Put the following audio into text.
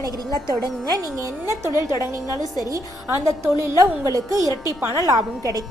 நினைக்கிறீங்களா? தொடங்குங்க. நீங்கள் என்ன தொழில் தொடங்குனீங்கனாலும் சரி, அந்த தொழிலில் உங்களுக்கு இரட்டிப்பான லாபம் கிடைக்கும்.